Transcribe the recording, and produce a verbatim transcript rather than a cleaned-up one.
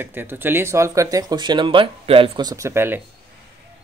सकते हैं। तो चलिए सॉल्व करते हैं question number twelve को सबसे पहले।